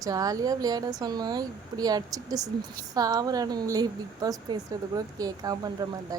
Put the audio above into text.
ஜாலியாக விளையாட சொன்னால் இப்படி அடிச்சுக்கிட்டு சாவறானுங்களே, பிக் பாஸ் பேசுகிறது கூட கேட்காமன்ற மாதிரி தான்.